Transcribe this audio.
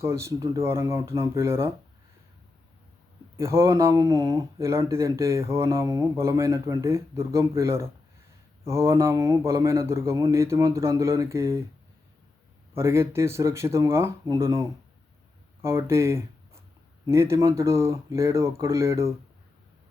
చేసుకోవాల్సినటువంటి వారంగా ఉంటున్నాం ప్రియులారా. యెహోవా నామము ఎలాంటిది అంటే, యెహోవా నామము బలమైనటువంటి దుర్గం ప్రియులారా. యెహోవా నామము బలమైన దుర్గము, నీతిమంతుడు అందులోనికి పరిగెత్తి సురక్షితంగా ఉండును. కాబట్టి నీతిమంతుడు లేడు, ఒక్కడు లేడు.